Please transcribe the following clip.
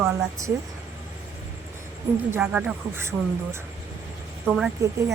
জল আছে, কিন্তু জায়গাটা খুব সুন্দর। তোমরা কে কে?